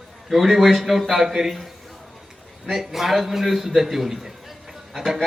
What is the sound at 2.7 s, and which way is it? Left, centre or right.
A man's voice, centre.